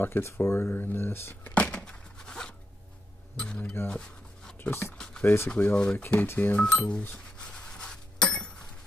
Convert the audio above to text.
Sockets for it are in this. And I got just basically all the KTM tools.